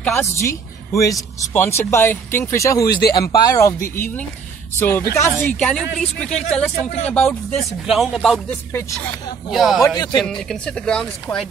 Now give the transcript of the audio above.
Vikas ji, who is sponsored by Kingfisher, who is the umpire of the evening. So Vikas ji, can you please quickly tell us something about this ground, about this pitch? Yeah, what do you think? You can see the ground is quite